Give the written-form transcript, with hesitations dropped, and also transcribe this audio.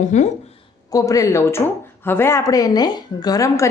હું કોપરેલ લઉં છું. હવે આપણે એને ગરમ કરી.